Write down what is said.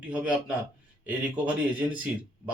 হবে আপনার এই রিকভারি এজেন্সির।